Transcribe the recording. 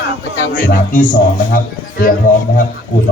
สนามที่2นะครับ เตรียมพร้อมนะครับคู่ต่อ